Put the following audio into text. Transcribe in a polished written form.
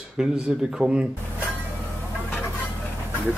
Hülse bekommen.